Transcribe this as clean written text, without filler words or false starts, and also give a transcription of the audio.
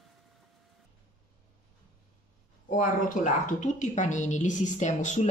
Ho arrotolato tutti i panini, li sistemo sulla